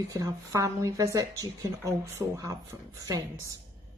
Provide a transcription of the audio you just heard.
You can have family visit, you can also have friends.